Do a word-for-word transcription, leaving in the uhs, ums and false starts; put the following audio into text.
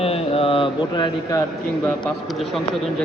Voter ID card কিংবা পাসপোর্টের সংশোধন যে।